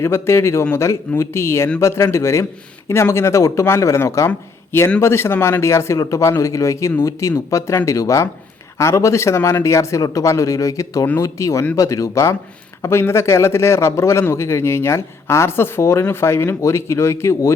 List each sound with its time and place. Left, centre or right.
0.0 s a man's voice: left